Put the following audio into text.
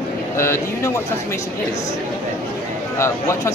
Do you know what transformation is? What